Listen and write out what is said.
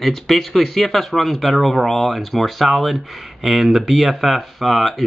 It's basically CFS runs better overall and it's more solid, and the BFF